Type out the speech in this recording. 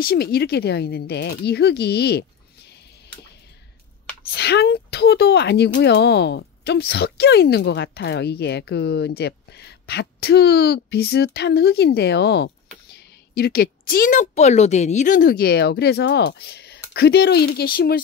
보시면 이렇게 되어 있는데 이 흙이 상토도 아니고요. 좀 섞여 있는 것 같아요. 이게 그 이제 밭흙 비슷한 흙인데요. 이렇게 찐흙벌로 된 이런 흙이에요. 그래서 그대로 이렇게 심을